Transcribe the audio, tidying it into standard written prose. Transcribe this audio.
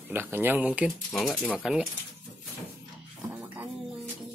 Udah kenyang mungkin. Mau nggak dimakan nggak? Makan nanti.